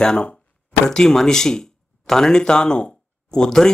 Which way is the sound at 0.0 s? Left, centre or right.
Centre.